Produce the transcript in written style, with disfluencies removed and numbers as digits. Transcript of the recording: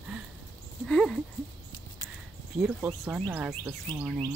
Beautiful sunrise this morning.